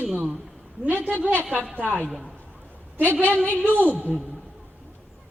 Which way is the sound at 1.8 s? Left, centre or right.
Right.